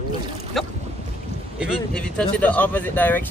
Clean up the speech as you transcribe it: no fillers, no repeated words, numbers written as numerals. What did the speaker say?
Nope. If you touch it the opposite direction.